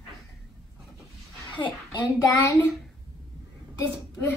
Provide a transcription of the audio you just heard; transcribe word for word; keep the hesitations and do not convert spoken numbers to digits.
And then this.